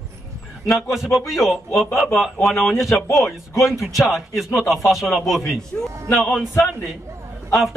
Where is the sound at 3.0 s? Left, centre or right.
Left.